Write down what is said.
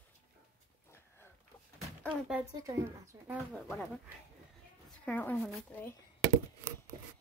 My bed's a giant mess right now, but whatever. It's currently 1:03.